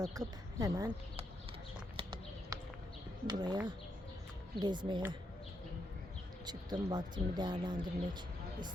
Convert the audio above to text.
Bırakıp hemen buraya gezmeye çıktım. Vaktimi değerlendirmek.